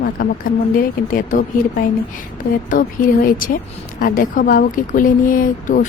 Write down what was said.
মা কামাখ্যার মন্দিরে, কিন্তু এত ভিড় পাইনি, তো এত ভিড় হয়েছে। আর দেখো বাবুকে কুলে নিয়ে একটু।